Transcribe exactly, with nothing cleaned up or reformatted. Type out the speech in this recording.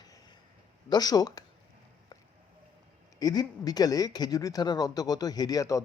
দর্শক, এদিন বিকেলে খেজুরি থানার অন্তর্গত হেরিয়া।